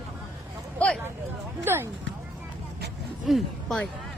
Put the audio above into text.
เฮ้ยได้ ปล่อย